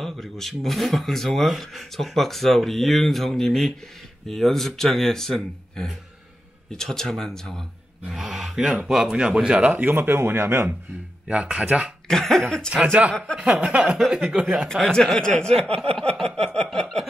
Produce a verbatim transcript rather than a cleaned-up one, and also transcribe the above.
그리고 신문방송학 석박사 우리 이윤성님이 이 연습장에 쓴 예, 이 처참한 상황. 네. 아, 그냥 뭐 뭐냐 뭔지 알아? 이것만 빼면 뭐냐면 야 가자, 야 자자 이거야. 가자, 자자.